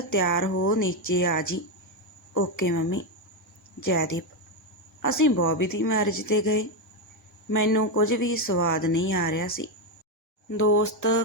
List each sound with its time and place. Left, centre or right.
0.0 s speech: left
10.6 s speech: left